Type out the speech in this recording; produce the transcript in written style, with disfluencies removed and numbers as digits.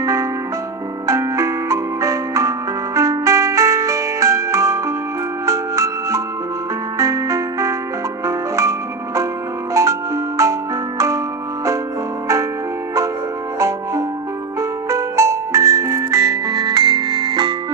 (no speech)